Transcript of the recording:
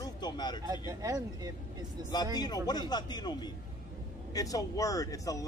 Truth don't matter to you. At the end, it's the same. Latino, what does Latino mean? It's a word. It's a